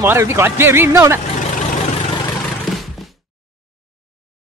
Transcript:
මාර විදිහ කට්ටිය ඉන්න ඕන.